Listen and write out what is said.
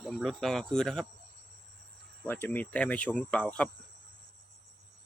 ลำรถตอนกลางคืนนะครับ ว่าจะมีแต้มให้ชมหรือเปล่าครับ